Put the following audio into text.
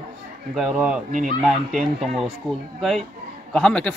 Hwnkhe oro nini 9, 10 tongo school. Hwnkhe kaham ekta.